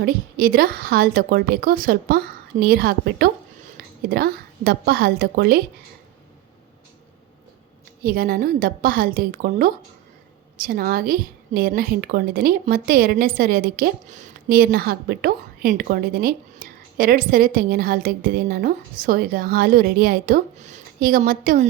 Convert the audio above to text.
ನೋಡಿ, ಇದರ ಹಾಲು ತಗೊಳ್ಬೇಕು. ಸ್ವಲ್ಪ ನೀರು ಹಾಕಿಬಿಟ್ಟು ಇದರ ದಪ್ಪ ಹಾಲು ತಗೊಳ್ಳಿ. ಈಗ ನಾನು ದಪ್ಪ ಹಾಲು ತೆಗೆದುಕೊಂಡು ಚೆನ್ನಾಗಿ ನೀರನ್ನ ಹಿಂಡ್ಕೊಂಡಿದ್ದೀನಿ. ಮತ್ತು ಎರಡನೇ ಸರಿ ಅದಕ್ಕೆ ನೀರನ್ನ ಹಾಕಿಬಿಟ್ಟು ಹಿಂಡ್ಕೊಂಡಿದ್ದೀನಿ. ಎರಡು ಸರಿ ತೆಂಗಿನ ಹಾಲು ತೆಗೆದಿದ್ದೀನಿ ನಾನು. ಸೊ ಈಗ ಹಾಲು ರೆಡಿ ಆಯಿತು. ಈಗ ಮತ್ತೆ ಒಂದು.